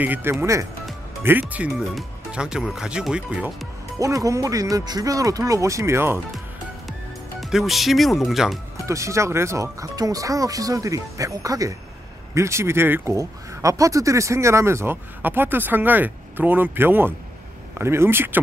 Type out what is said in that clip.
이기 때문에 메리트 있는 장점을 가지고 있고요. 오늘 건물이 있는 주변으로 둘러보시면 대구 시민운동장부터 시작을 해서 각종 상업시설들이 빼곡하게 밀집이 되어 있고, 아파트들이 생겨나면서 아파트 상가에 들어오는 병원 아니면 음식점.